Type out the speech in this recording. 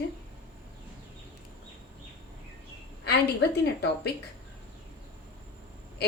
And ಇವತ್ತಿನ topic.